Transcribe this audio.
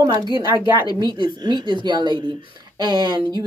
My goodness, I got to meet this young lady. And you